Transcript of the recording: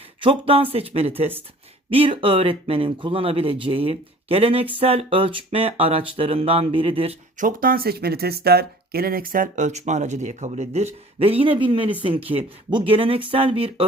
Çoktan seçmeli test bir öğretmenin kullanabileceği geleneksel ölçme araçlarından biridir. Çoktan seçmeli testler geleneksel ölçme aracı diye kabul edilir. Ve yine bilmelisin ki bu geleneksel bir